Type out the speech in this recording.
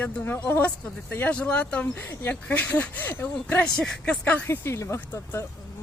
Я думаю, о господи, та я жила там як у кращих казках і фільмах. Тобто.